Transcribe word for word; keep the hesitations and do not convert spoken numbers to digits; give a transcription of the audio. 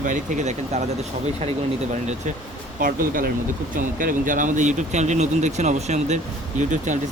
বাইরে থেকে দেখেন, তারা যাতে সবাই শাড়িগুলো নিতে পারেন। এটা হচ্ছে পার্পল কালারের মধ্যে খুব চমৎকার। এবং যারা আমাদের ইউটিউব চ্যানেলটি নতুন দেখছেন, অবশ্যই আমাদের ইউটিউব চ্যানেলটি।